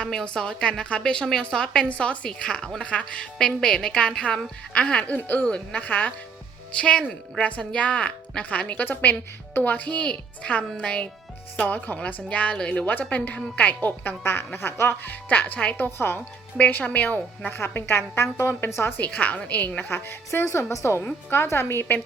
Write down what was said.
เมลซอสกันนะคะ เบชาเมลซอสเป็นซอสสีขาวนะคะ เป็น base ในการทำอาหารอื่นๆนะคะ เช่นลาซานญ่านะคะอันนี้ก็จะเป็นตัวที่ทำในซอสของลาซานญ่าเลย หรือว่าจะเป็นทำไก่อบต่างๆนะคะ ก็จะใช้ตัวของเบชาเมลนะคะ เป็นการตั้งต้นเป็นซอสสีขาวนั่นเองนะคะ ซึ่งส่วนผสมก็จะมีเป็น